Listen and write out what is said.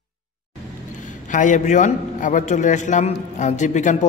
Hi everyone, আবার চলে আসলাম জীববিজ্ঞান।